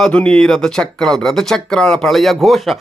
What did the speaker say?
నీ రథచక్రాల ప్రళయ ఘోష.